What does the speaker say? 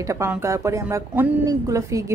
এটা পালন করার পরে আমরা অনেকগুলো ফ্রি।